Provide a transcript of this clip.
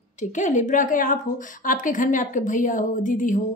ठीक है, लिब्रा के आप हो, आपके घर में आपके भैया हो, दीदी हो।